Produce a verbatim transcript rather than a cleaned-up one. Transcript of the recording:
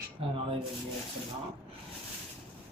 அதனால் இதை இங்கே வச்சிடலாம்.